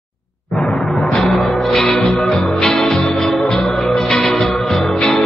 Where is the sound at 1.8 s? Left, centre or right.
Centre.